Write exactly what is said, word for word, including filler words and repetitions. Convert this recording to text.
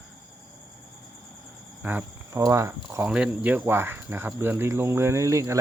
นะครับ เพราะว่าของเล่นเยอะกว่านะครับ เรือนลิ้นลงเรือนเล็กๆอะไร